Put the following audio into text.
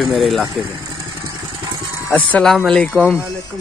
मेरे इलाके में। अस्सलाम वालेकुम।